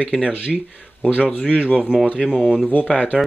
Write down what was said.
Énergie. Aujourd'hui, je vais vous montrer mon nouveau pattern.